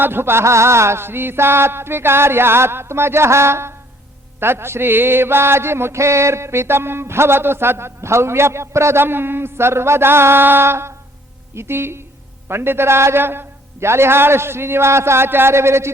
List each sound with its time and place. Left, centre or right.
0.0 s mantra: right